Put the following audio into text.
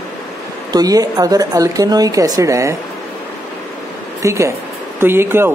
तो ये अगर अल्केनोइक एसिड है, ठीक है, तो ये क्या